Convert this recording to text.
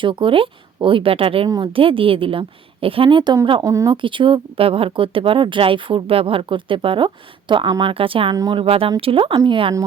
করে ওই ব্যাটারের মধ্যে দিয়ে দিলাম। এখানে তোমরা অন্য কিছু ব্যবহার করতে পারো, ড্রাই ফ্রুট ব্যবহার করতে পারো। তো আমার কাছে আনমোল বাদাম ছিল, আমি ওই আনমোল।